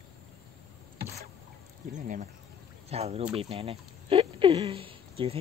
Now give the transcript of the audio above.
Dính này nè mà. Trời, đồ bịp nè anh em. Chưa thấy.